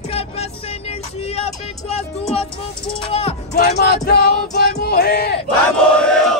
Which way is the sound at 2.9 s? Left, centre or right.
Centre.